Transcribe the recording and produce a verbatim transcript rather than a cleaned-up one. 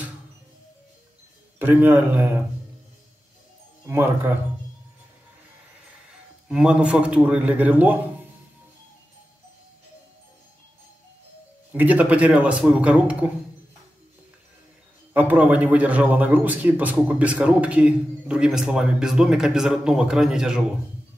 Премиальная марка мануфактуры Легрело. Где-то потеряла свою коробку. Оправа не выдержала нагрузки, поскольку без коробки, другими словами, без домика, без родного, крайне тяжело.